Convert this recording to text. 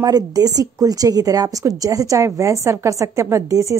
हमारे देसी कुलचे की तरह। आप इसको जैसे चाहे वैसे सर्व कर सकते हैं अपना देसी।